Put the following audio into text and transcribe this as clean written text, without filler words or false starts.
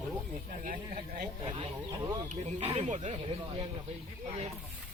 ไม่หมดเลย